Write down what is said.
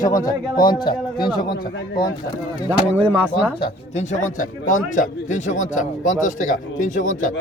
350 50 350 50 মাছ না? 50 350 50 350 50 টাকা 350।